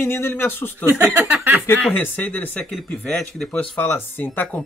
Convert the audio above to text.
Menino, ele me assustou. Eu fiquei com receio dele ser aquele pivete que depois fala assim, tá com